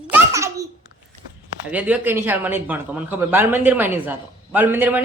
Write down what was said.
વેદુ એક નિશાળમાં નહીં ભણતો, મને ખબર. બાલ મંદિરમાં નહીં જાતો, બાલ મંદિરમાં.